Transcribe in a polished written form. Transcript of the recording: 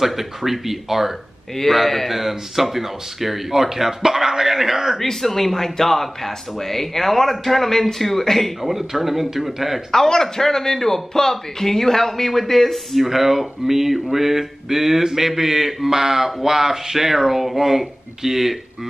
Like the creepy art. Yeah. Rather than something that will scare you. All caps. Recently, my dog passed away, and I want to turn him into a... I want to turn him into a taxi. I want to turn him into a puppet. Can you help me with this? You help me with this? Maybe my wife Cheryl won't get